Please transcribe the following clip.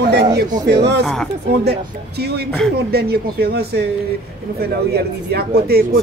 Yon dènye konferans, Ti Youri, m sonje yon dènye konferans nou fè nan Riyèl Rivyè a, kote.